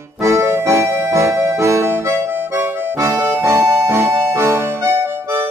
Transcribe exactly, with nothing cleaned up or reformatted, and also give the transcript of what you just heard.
(no speech)